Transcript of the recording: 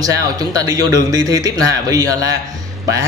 Sao, chúng ta đi vô đường đi thi tiếp nè. Bây giờ là